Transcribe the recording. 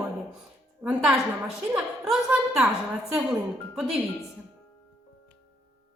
Вантажна машина розвантажила цеглинки. Подивіться.